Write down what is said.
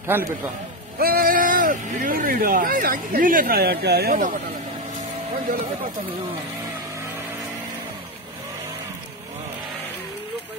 Hand పెట్టరా. నీళ్ళు.